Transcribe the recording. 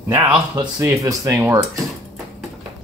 Now, let's see if this thing works.